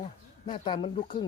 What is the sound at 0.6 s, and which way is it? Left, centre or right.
Speech, centre.